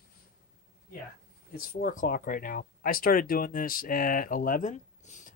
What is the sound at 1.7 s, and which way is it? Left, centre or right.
Speech, left.